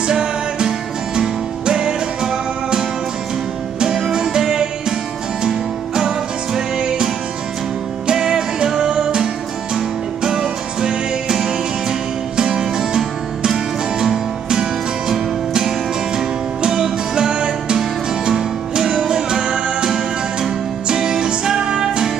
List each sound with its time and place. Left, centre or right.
0.0 s music: centre
3.8 s music: centre
8.1 s music: centre
17.7 s music: centre
18.9 s music: centre